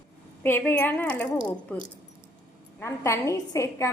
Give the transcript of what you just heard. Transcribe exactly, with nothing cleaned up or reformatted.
தேவையான அளவு உப்பு. நாம் தண்ணீர் சேர்க்காம.